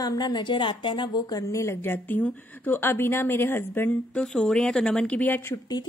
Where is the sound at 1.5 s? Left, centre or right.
Left; by 5.4 s centre.